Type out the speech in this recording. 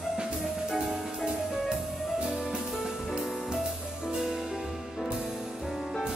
(no speech)